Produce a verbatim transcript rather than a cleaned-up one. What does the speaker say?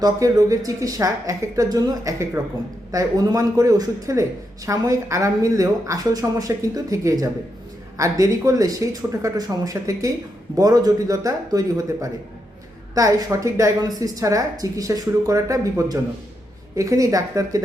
ত্বকের রোগের চিকিৎসা এক একটার জন্য এক এক রকম, তাই অনুমান করে ওষুধ খেলে সাময়িক আরাম মিললেও আসল সমস্যা কিন্তু থেকেই যাবে। আর দেরি করলে সেই ছোটোখাটো সমস্যা থেকেই বড় জটিলতা তৈরি হতে পারে। তাই সঠিক ডায়াগনোসিস ছাড়া চিকিৎসা শুরু করাটা বিপজ্জনক। এখানেই ডাক্তারকে।